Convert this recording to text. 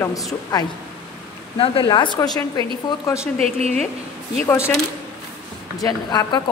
Belongs to I. Now the last question, 24th question देख लीजिए। ये क्वेश्चन जन आपका।